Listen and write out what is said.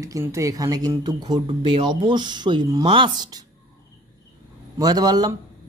কিন্তু এখানে কিন্তু ঘটবে অবশ্যই, মাস্ট। বোঝাতে পারলাম?